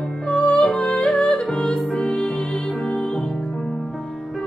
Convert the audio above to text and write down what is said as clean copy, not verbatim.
Amelyet beszívok.